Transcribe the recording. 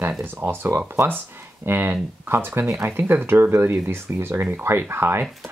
That is also a plus. And consequently, I think that the durability of these sleeves are going to be quite high.